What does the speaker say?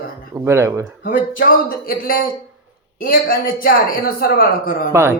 બરાબર. હવે 14 એટલે 1 અને 4 એનો સરવાળો કરવાનો. 5.